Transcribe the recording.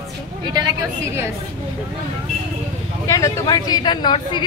এটা নাকি সিরিয়াস। কেন, তোমার কি এটা not serious?